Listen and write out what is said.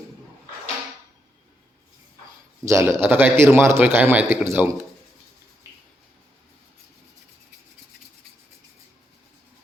झालं. आता काय तीर मारतोय काय माहिती तिकडे जाऊन.